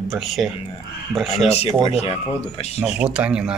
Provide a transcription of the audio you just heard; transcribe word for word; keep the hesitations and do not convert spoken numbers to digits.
Брахи... Да. Брахиоподы. Они все брахиоподы почти. Но вот они на.